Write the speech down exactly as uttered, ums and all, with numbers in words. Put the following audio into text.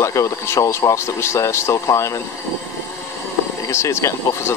Let go of the controls whilst it was uh, still climbing. You can see it's getting buffeted.